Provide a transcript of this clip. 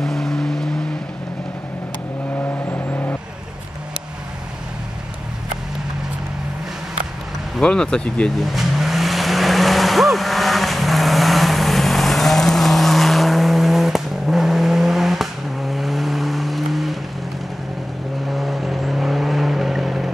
Wolno coś jedzie.